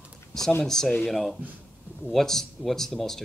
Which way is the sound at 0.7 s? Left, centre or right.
Centre.